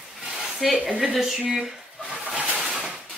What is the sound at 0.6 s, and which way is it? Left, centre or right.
Speech, centre.